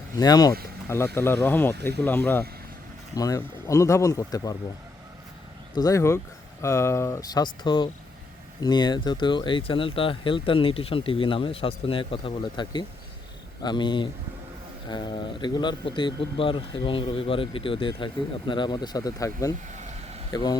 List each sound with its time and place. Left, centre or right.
0.2 s speech: centre
5.7 s speech: centre